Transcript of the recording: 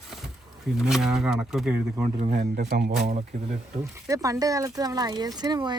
പിന്നെ ഞാൻ കണക്കൊക്കെ എഴുതിക്കൊണ്ടിരുന്ന എന്റെ സംഭവങ്ങളൊക്കെ ഇതിലിട്ടു. ഇത് പണ്ട് കാലത്ത് നമ്മൾ IELTSന് പോയ.